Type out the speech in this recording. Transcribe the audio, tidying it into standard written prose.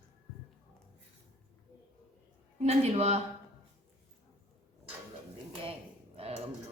ಇನ್ನೊಂದಿಲ್ವಾ?